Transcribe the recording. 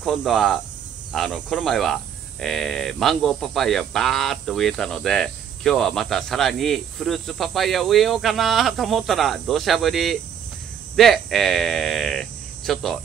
今度はこの前は、マンゴーパパイヤバーッと植えたので、今日はまたさらにフルーツパパイヤ植えようかなと思ったら土砂降りで、ちょっと。